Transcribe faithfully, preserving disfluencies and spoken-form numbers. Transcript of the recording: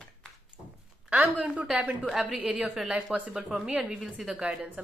I'm going to tap into every area of your life possible for me and we will see the guidance.